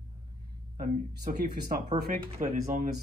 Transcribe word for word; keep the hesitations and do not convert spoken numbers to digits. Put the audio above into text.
Um, it's okay if it's not perfect, but as long as